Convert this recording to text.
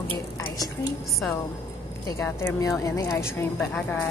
Get ice cream, so they got their meal and the ice cream, but I got